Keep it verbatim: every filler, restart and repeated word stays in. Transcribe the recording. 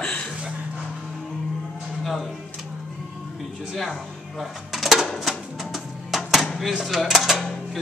Allora, qui ci siamo, vai. Questo è.